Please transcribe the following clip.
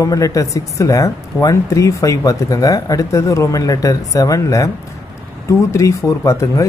Roman letter 6ல் 1 3 5 பார்த்துக்கோங்க. அடுத்தது Roman letter 7ல் 2 3 4 பார்த்துக்கோங்க.